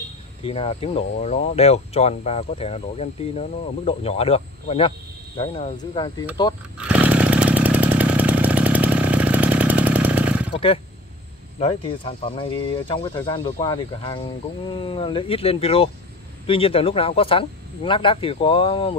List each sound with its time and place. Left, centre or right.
0.5 s speech: left
6.8 s chainsaw: centre
11.6 s speech: centre